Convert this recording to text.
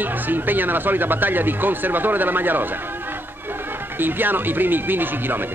Si impegna nella solita battaglia di conservatore della maglia rosa. In piano i primi 15 km.